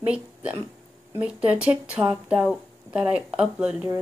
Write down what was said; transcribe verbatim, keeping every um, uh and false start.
Make them make the TikTok that that I uploaded earlier.